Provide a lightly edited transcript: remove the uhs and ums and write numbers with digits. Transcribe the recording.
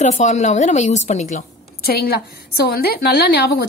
Formula வந்து நம்ம use பண்ணிக்கலாம். சரிங்களா? ஸோ வந்து நல்லா ஞாபகம்.